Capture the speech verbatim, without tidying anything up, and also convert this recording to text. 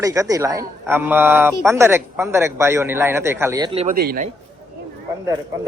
થોડીક હતી લાઈન આમ, પંદરેક પંદરેક ભાઈઓની લાઈન હતી ખાલી, એટલી બધી નહીં, પંદર પંદર.